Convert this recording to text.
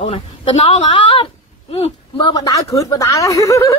អូនតំណងអត់មើលមកដៅគ្រឹតមកដៅ។